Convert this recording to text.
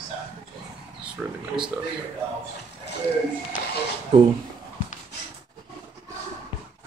It's really nice stuff. Cool.